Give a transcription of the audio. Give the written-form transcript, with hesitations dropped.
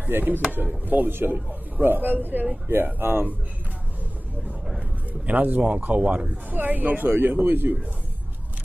Yeah, give me some chili. Bowl of chili. Bruh. Bowl of chili. Yeah. And I just want cold water. Who are you? No, sir. Yeah, who is you?